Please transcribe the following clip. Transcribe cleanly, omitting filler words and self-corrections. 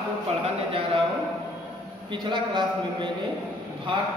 पढ़ाने जा रहा हूँ। पिछला क्लास में मैंने भाग।